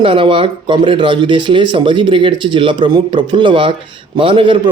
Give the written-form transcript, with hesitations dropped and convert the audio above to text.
नाना वाघ, comrade Raju Desale, Sambhaji ब्रिगेडचे जिल्हाप्रमुख प्रफुल्ल वाघ, महानगर.